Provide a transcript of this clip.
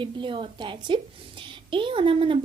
Бібліотеці. І вона мене.